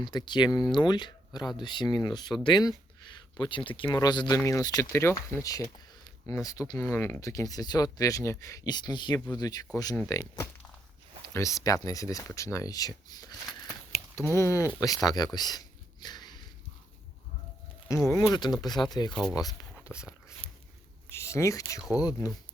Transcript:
Такі 0 градусів, мінус 1. Потім такі морози до мінус 4 вночі. Наступного до кінця цього тижня і сніги будуть кожен день. Ось з п'ятниці десь починаючи. Тому ось так якось. Ну, ви можете написати, яка у вас погода зараз. Чи сніг, чи холодно.